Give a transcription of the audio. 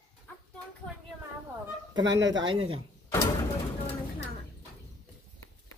អត់ទាន់ឃើញវាមកផង កណាញ់នៅតែឯងចឹង។ នឹងខ្លាំង។